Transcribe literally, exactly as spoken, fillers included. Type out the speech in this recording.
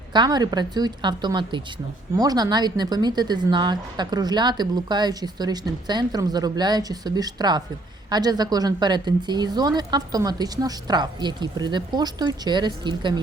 Камери працюють автоматично. Можна навіть не помітити знак та кружляти, блукаючи історичним центром, заробляючи собі штрафів. Адже за кожен перетин цієї зони автоматично штраф, який прийде поштою через кілька місяців.